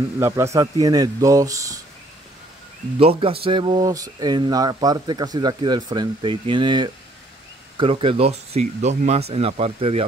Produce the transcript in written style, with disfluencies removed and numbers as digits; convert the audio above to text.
La plaza tiene dos gazebos en la parte casi de aquí del frente y tiene, creo que dos, sí, dos más en la parte de